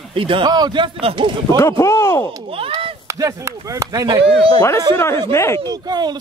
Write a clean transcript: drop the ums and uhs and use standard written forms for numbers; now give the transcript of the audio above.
He done. Oh, Justin. Good pull. What? Justin. Nay, nay. Why that shit on his neck?